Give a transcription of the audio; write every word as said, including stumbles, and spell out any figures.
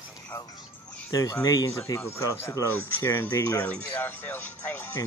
There's millions of people across the globe sharing videos. And